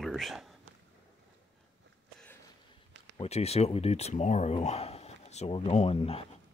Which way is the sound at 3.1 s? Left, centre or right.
Left.